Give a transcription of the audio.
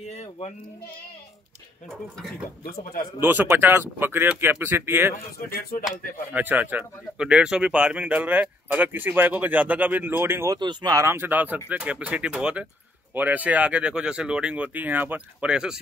ये 250 का, 250। 250 बकरियों की कैपेसिटी है। हम उसमें 150 डालते हैं। अच्छा, तो 150 भी फार्मिंग डल रहा है। अगर किसी बाइक को ज़्यादा का भी लोडिंग हो तो उसमें आराम से डाल सकते हैं, कैपेसिटी बहुत है। और ऐसे आगे देखो जैसे लोडिंग होती है यहाँ पर, और ऐसे।